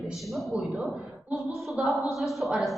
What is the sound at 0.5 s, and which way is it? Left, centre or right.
A woman's voice, centre.